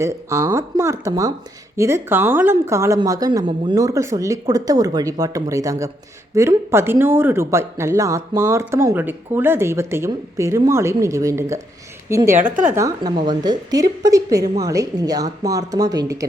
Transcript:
ஆத்மார்த்தமாக இது காலம் காலமாக நம்ம முன்னோர்கள் சொல்லி கொடுத்த ஒரு வழிபாட்டு முறை தாங்க. வெறும் 11 ரூபாய் நல்லா ஆத்மார்த்தமாக உங்களுடைய குல தெய்வத்தையும் பெருமாளையும் நீங்கள் வேண்டுங்க. இந்த இடத்துல தான் நம்ம வந்து திருப்பதி பெருமாளை நீங்கள் ஆத்மார்த்தமாக வேண்டிக்கணும்.